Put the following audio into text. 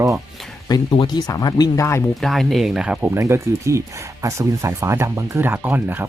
ก็เป็นตัวที่สามารถวิ่งได้ move ได้นั่นเองนะครับผมนั่นก็คือพี่อัศวินสายฟ้าดำบังเกอร์ดากอนนะครับ